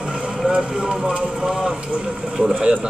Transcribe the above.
طول حياتنا.